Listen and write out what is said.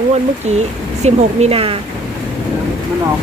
งวดเมื่อกี้ 16 มีนา มันออก